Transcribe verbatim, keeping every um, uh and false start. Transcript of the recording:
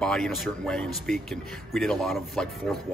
Body in a certain way and speak. And we did a lot of like fourth wall.